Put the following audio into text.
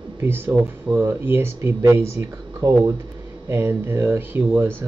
piece of ESPBasic code, and he was